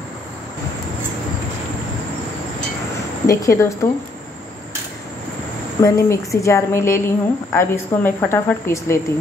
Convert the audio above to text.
देखिए दोस्तों, मैंने मिक्सी जार में ले ली हूँ। अब इसको मैं फटाफट पीस लेती हूँ।